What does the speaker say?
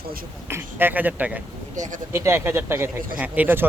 1000 টাকায়। এটা 1000 টাকায় থাকবে। হ্যাঁ, এটা।